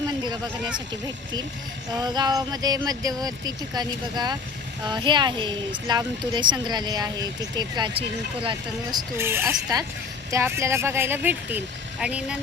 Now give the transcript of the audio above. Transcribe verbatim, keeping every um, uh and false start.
मंदिरं बघण्यासाठी भेटतील. अ, गावामध्ये मध्यवर्ती ठिकाणी बघा अ, हे आहे लांबतुरे संग्रहालय आहे. तिथे प्राचीन पुरातन वस्तू असतात, त्या आपल्याला बघायला भेटतील. आणि नंतर.